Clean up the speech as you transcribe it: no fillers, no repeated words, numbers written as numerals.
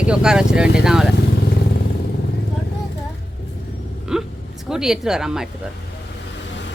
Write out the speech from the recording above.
உட்கார வச்சிட வேண்டியதான் அவளை. ஸ்கூட்டி எடுத்துகிட்டு வரேன், அம்மா எடுத்துகிட்டு வரேன்.